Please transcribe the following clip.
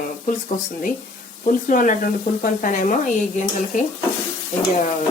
పులుసుకు వస్తుంది. పులుసులో ఉన్నటువంటి పులుపు అంతానేమో ఈ గింజలకి.